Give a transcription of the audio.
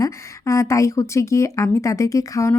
না, তাই হচ্ছে গিয়ে আমি তাদেরকে খাওয়ানোর।